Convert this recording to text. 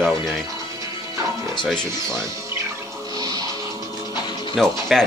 Nyai. Yeah, so I should be fine. No, bad.